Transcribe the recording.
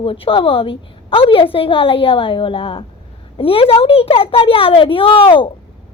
ကိုချော့မော်ပြီးအောက်ပြန်စိတ်ခလိုက်ရပါရောလား။အမြင့်ဆုံးထိထက်တက်ပြပဲပြို့။